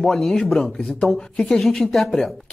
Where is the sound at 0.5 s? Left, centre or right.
Centre.